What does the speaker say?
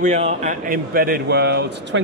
We are at Embedded World.